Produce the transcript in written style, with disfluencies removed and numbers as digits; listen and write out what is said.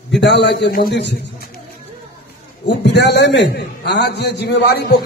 विद्यालय के मंदिर छै। उ विद्यालय में अहाँ जे जिम्मेवारी।